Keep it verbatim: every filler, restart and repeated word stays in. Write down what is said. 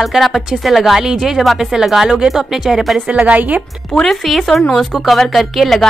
डालकर आप अच्छे से लगा लीजिए। जब आप इसे लगा लोगे तो अपने चेहरे पर इसे लगाइए, पूरे फेस और नोज को कवर करके लगा।